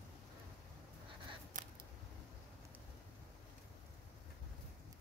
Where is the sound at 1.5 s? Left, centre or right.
Right.